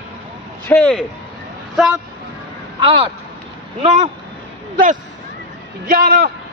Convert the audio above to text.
6 7 8 9 10 11।